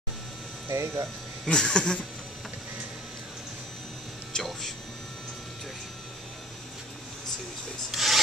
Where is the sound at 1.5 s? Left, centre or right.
Centre.